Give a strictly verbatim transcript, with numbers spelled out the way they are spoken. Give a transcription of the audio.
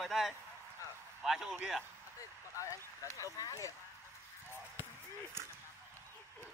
ដែរបាយចូលគេ អត់ទេគាត់ឲ្យអញដល់ទុំគេ។